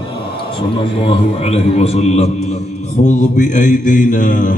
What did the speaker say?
صلى الله عليه وسلم. خذ بأيدينا.